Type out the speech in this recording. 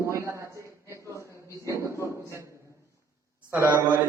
মহিলা আছে, একটু। আসসালামু।